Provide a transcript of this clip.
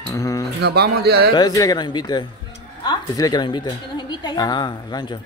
Si nos vamos un día de Entonces decirle que nos invite. ¿Ah? Decirle que nos invite. Que nos invite allá. Ajá, al rancho.